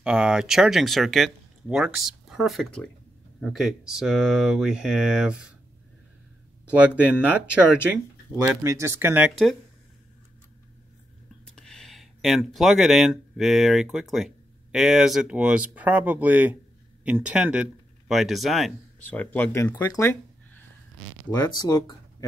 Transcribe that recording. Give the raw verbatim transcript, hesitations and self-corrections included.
uh, charging circuit works perfectly. Okay, so we have plugged in, not charging. Let me disconnect it and plug it in very quickly, as it was probably intended by design. So I plugged in quickly. Let's look.